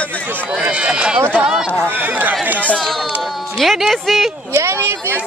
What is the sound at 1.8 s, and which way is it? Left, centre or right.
Speech, right.